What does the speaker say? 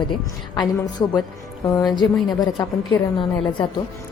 आणि मग सोबत जे महिन्याभराचा आपण किराणा आणायला जातो.